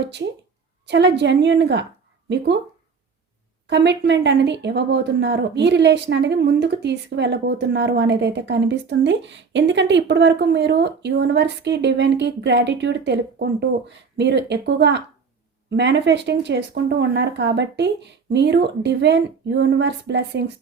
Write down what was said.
వచ్చి చాలా జెన్యున్గా మీకు కమిట్మెంట్ అనేది ఇవ్వబోతున్నారు. మీ రిలేషన్ అనేది ముందుకు తీసుకువెళ్ళబోతున్నారు అనేది అయితే కనిపిస్తుంది. ఎందుకంటే ఇప్పటి వరకు మీరు యూనివర్స్కి, డివైన్కి గ్రాటిట్యూడ్ తెలుపుకుంటూ మీరు ఎక్కువగా మేనిఫెస్టింగ్ చేసుకుంటూ ఉన్నారు కాబట్టి మీరు divine universe blessings.